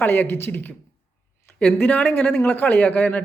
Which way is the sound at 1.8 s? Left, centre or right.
Left.